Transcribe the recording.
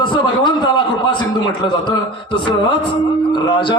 जसं भगवंताला कृपा सिंधू म्हटलं जातं, तसंच राजा.